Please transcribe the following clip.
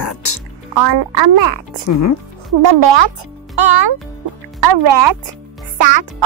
On a mat. The bat and a rat sat.